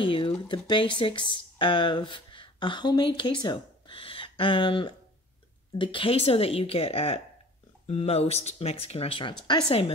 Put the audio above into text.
You the basics of a homemade queso. The queso that you get at most Mexican restaurants. I say